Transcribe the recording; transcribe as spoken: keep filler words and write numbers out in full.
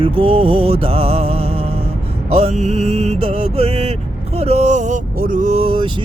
골고다 언덕을 걸어 오르시.